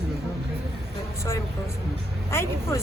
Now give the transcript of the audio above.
Sorry, I'm close. Ay, because.